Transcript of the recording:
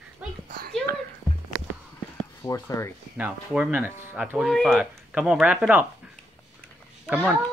Like, do like 4:30. No, 4 minutes. I told you 5. Come on, wrap it up. Come on.